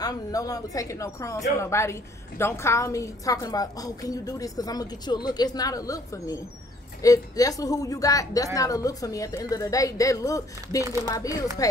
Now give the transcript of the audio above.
I'm no longer taking no crumbs from nobody. Don't call me talking about, oh, can you do this? Because I'm going to get you a look. It's not a look for me. If that's who you got, that's not a look for me. At the end of the day, that look didn't get my bills paid.